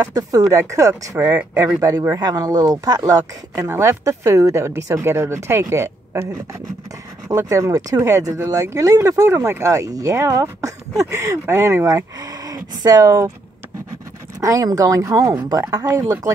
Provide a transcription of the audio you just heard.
Left the food I cooked for everybody. We were having a little potluck, and I left the food. That would be so ghetto to take it. I looked at them with two heads, and they're like, "You're leaving the food?" I'm like, yeah. But anyway, so I am going home, but I look like